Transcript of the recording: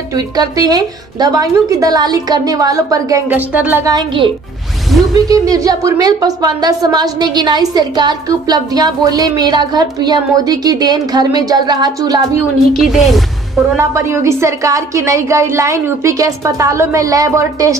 Tweet करते हैं, दवाइयों की दलाली करने वालों पर गैंगस्टर लगाएंगे। यूपी के मिर्जापुर में पसमांदा समाज ने गिनाई सरकार की उपलब्धियां, बोले मेरा घर पीएम मोदी की देन, घर में जल रहा चूल्हा भी उन्हीं की then. Corona पर योगी सरकार की नई गाइडलाइन, यूपी के अस्पतालों में लैब और टेस्ट।